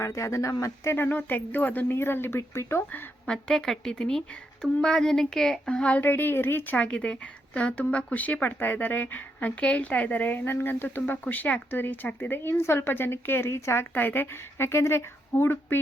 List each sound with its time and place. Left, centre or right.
0.0 s speech: left
0.9 s a woman's voice: left
3.2 s speech: centre
6.0 s a woman's voice: left
14.7 s speech: left